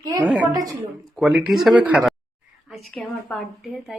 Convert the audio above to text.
Cake কটা ছিল? Quality হিসাবে খারাপ। আজকে আমার বার্থডে, তাই।